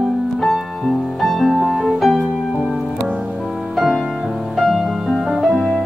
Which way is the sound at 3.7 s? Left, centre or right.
Centre.